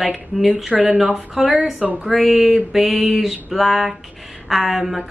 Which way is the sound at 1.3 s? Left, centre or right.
Centre.